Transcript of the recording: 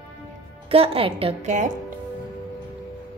K at a cat.